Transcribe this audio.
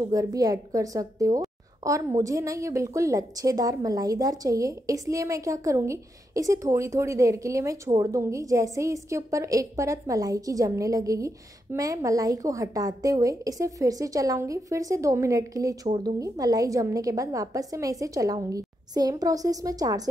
Sugar भी add कर सकते हो। और मुझे ना ये बिल्कुल लच्छेदार मलाईदार चाहिए, इसलिए मैं क्या करूँगी, इसे थोड़ी थोड़ी देर के लिए मैं छोड़ दूँगी। जैसे ही इसके ऊपर एक परत मलाई की जमने लगेगी, मैं मलाई को हटाते हुए इसे फिर से चलाऊँगी, फिर से 2 मिनट के लिए छोड़ दूँगी। मलाई जमने के बाद वापस से मैं इसे चलाऊँगी। सेम प्रोसेस मैं 4 से